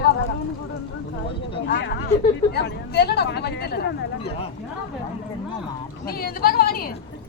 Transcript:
தெரியலடா, குட்டி, வழி தெரியலடா. நீ இந்த பக்கம் வா நீ.